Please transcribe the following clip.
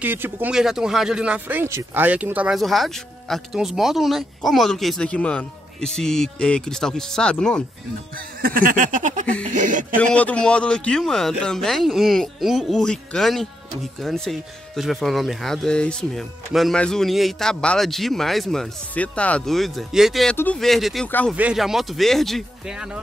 Que, tipo, como que já tem um rádio ali na frente, aí aqui não tá mais o rádio, aqui tem uns módulos, né? Qual módulo que é esse daqui, mano? Esse cristal aqui, você sabe o nome? Não. Tem um outro módulo aqui, mano, também. Um Hurricane. O Hurricane, sei, se eu estiver falando o nome errado, é isso mesmo. Mano, mas o Uninho aí tá bala demais, mano. Você tá doido, Zé. E aí tem, é tudo verde, aí tem o carro verde, a moto verde. Tem a não.